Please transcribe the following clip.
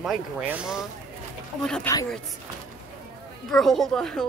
My grandma. Oh my god, pirates! Bro, hold on.